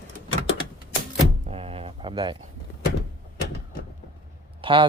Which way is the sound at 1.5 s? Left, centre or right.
Centre.